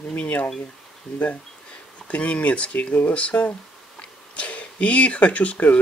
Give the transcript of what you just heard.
Менял я, да. Это немецкие голоса. И хочу сказать,